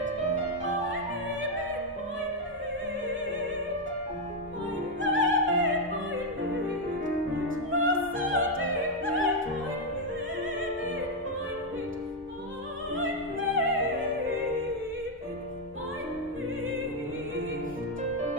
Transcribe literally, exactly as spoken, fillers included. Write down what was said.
Mein Leben, mein Licht, mein Leben, mein Licht, und lasse dich nicht, mein Leben, mein Licht, mein Leben, mein Licht.